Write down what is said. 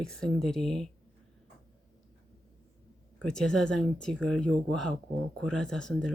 백성들이 그 제사장직을 요구하고 고라 자손들을